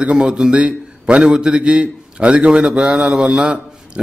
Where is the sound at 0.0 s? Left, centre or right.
Centre.